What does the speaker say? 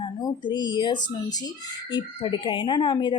3 years నుంచి, ఇప్పటికైనా నా మీద.